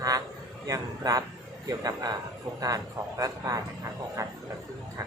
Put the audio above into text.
ยังรับเกี่ยวกับโครงการของรัฐบาลนะคะโครงการคนละครึ่งค่ะ